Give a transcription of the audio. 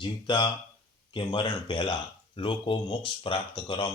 જીવતા કે મરણ પહેલાં લોકો મોક્ષ પ્રાપ્ત કરવા.